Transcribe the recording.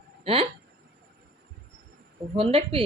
হ্যাঁ, ফোন দেখবি?